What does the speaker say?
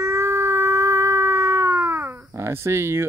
I see you.